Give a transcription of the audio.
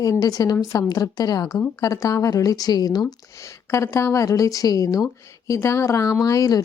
എന്റെ ജനം സംതൃപ്തരാകും. കർത്താവ് അരുളിച്ചെയ്യുന്നു. കർത്താവ് അരുളിച്ചെയ്യുന്നു, ഇതാ റാമായിൽ.